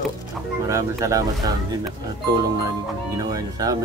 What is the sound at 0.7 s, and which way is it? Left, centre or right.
Speech, centre.